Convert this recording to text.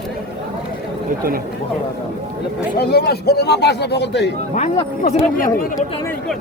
ওই তো না।